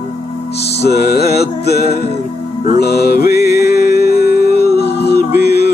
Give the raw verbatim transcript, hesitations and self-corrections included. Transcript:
Said that love is.